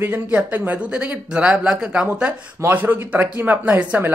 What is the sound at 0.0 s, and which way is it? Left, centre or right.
Speech, right.